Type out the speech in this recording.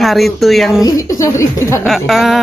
Hari itu yang.